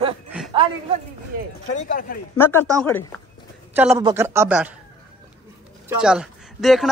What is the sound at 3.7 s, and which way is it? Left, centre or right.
Speech, centre.